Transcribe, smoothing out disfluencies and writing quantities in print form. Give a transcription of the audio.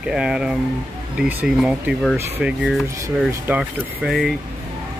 Atom, DC Multiverse figures. There's Dr. Fate.